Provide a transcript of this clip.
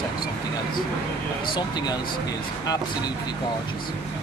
Something Else. Something Else is absolutely gorgeous.